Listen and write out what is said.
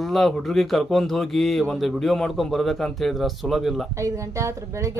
ಹುಡುಗರಿಗೆ ಕರ್ಕೊಂಡ್ ಹೋಗಿ ಒಂದು ವಿಡಿಯೋ ಮಾಡ್ಕೊಂಡ್ ಬರ್ಬೇಕಂತ ಹೇಳಿದ್ರ ಸುಲಭ ಇಲ್ಲ. 5 ಗಂಟೆ ಆತ್ರ ಬೆಳಗ್ಗೆ.